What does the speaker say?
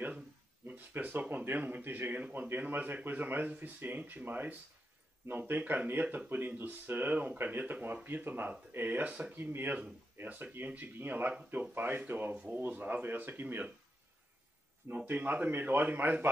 Mesmo. Muitas pessoas condenam, muitos engenheiros condenam, mas é a coisa mais eficiente, mas não tem caneta por indução, caneta com apito, nada. É essa aqui mesmo. Essa aqui antiguinha lá que o teu pai, teu avô usava, é essa aqui mesmo. Não tem nada melhor e mais barato.